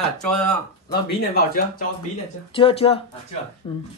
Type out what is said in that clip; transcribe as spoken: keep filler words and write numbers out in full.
À, cho nó bí này vào chưa? Cho bí này chưa? Chưa chưa. À chưa. Ừ.